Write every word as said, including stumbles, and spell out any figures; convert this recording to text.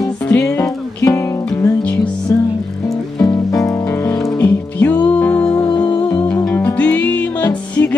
Стрелки на часах и пьют дым от сигарет.